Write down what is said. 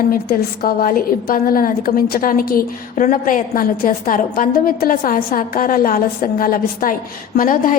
మీరు తెలుసుకోవాలి. ఇబ్బందులను అధిగమించడానికి రుణ ప్రయత్నాలు చేస్తారు. బంధుమిత్రుల సహాయ సహకారాలు ఆలస్యంగా లభిస్తాయి. మనోధైర్యం.